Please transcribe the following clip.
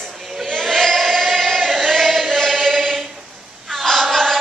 Lele, lele.